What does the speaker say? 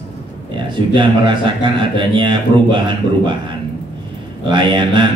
Ya, sudah merasakan adanya perubahan-perubahan layanan.